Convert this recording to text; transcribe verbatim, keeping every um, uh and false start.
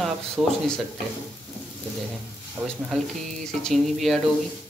आप सोच नहीं सकते। तो देखें, अब इसमें हल्की सी चीनी भी ऐड होगी।